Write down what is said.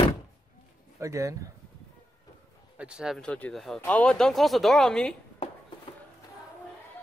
Again. I just haven't told you the house. Oh, what? Don't close the door on me.